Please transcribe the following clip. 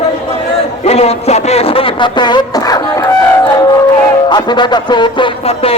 ইলুন যাবে সেই পথে, হাসিনা গেছে যেই পথে।